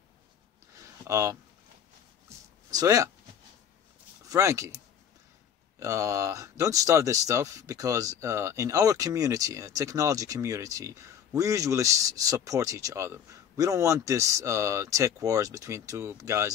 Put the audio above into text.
So yeah, Frankie, don't start this stuff, because in our community, in the technology community, we usually support each other. We don't want this tech wars between two guys.